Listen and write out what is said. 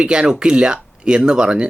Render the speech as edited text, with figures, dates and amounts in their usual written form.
ഒക്കില്ല എന്ന് പറഞ്ഞ്.